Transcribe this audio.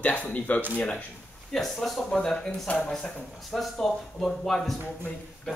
Definitely vote in the election. Yes, let's talk about that inside my second class. Let's talk about why this will make better.